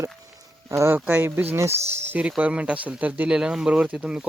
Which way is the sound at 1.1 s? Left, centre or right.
Right.